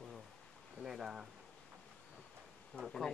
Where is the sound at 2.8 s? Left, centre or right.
Centre.